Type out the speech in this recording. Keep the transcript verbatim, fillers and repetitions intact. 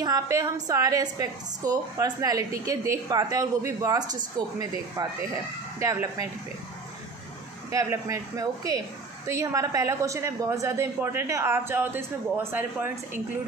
यहाँ पे हम सारे एस्पेक्ट्स को पर्सनैलिटी के देख पाते हैं और वो भी वास्ट स्कोप में देख पाते हैं डेवलपमेंट पे डेवलपमेंट में। ओके, तो ये हमारा पहला क्वेश्चन है, बहुत ज़्यादा इंपॉर्टेंट है। आप चाहो तो इसमें बहुत सारे पॉइंट्स इंक्लूड।